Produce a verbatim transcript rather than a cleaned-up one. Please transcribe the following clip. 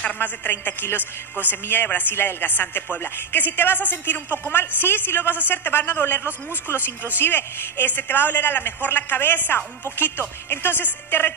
Más de treinta kilos con semilla de Brasil Adelgazante Puebla. Que si te vas a sentir un poco mal, sí, sí lo vas a hacer, te van a doler los músculos inclusive, este, te va a doler a lo mejor la cabeza un poquito. Entonces, te